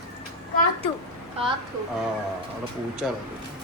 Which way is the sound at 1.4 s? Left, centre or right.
Centre.